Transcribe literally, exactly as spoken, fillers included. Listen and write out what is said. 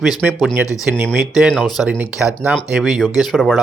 એકવીસમી પુણ્યતિથિ નિમિત્તે નવસારીની ખ્યાતનામ એવી યોગેશ્વર વડા.